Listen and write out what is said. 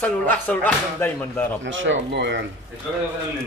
والأحسن والأحسن دايما ده يا رب. ما شاء الله يعني.